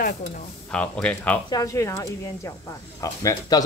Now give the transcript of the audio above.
再滚哦。好，OK，好。下去，然后一边搅拌。好，没到时候。